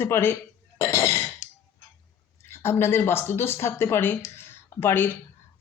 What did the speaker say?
পারে, আপনাদের বাস্তুদোষ থাকতে পারে বাড়ির।